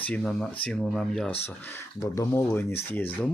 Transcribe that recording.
ціну на м'ясо, бо домовленість є.